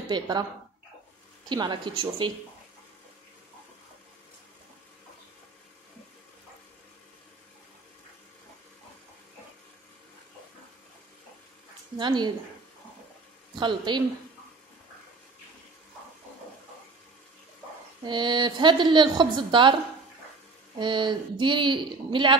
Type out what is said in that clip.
ال pétrin كيما راكي تشوفي. يعني تخلطي. في هذا الخبز الدار ديري ملعقة.